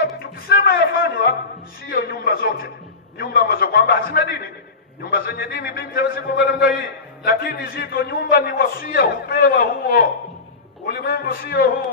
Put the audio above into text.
Tukisema yafanywa, sio nyumba zote, nyumba ambazo kwamba hazina dini. Nyumba zenye dini binti hawezi kuvaa namna hii, lakini ziko nyumba ni wasia hupewa huo. Ulimwengu sio huu.